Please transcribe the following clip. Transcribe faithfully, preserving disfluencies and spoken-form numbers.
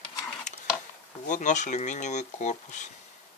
Вот наш алюминиевый корпус.